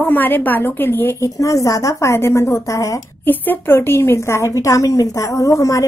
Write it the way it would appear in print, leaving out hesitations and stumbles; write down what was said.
हमारे बालों के लिए इतना ज्यादा फायदेमंद होता है। इससे प्रोटीन मिलता है, विटामिन मिलता है और वो हमारे